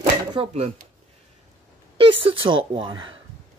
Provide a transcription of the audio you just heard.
No problem. It's the top one.